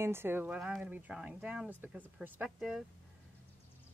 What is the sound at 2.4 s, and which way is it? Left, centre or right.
Speech, centre.